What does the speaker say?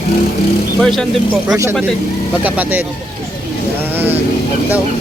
Persian din po. Magkapatid. Persian din. Magkapatid. Yan. Ganda oh.